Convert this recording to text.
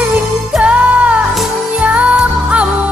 Ka inyam.